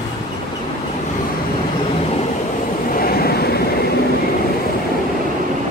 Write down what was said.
(no speech)